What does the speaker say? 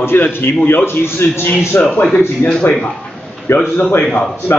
筋的题目，尤其是基测会，对不起，今天是会考，尤其是会考，基本上。